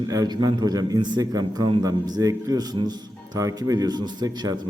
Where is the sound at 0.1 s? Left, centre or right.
Centre.